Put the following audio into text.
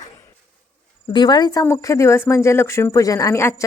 दिवाळीचा मुख्य दिवस म्हणजे लक्ष्मीपूजन आणि आजच्या.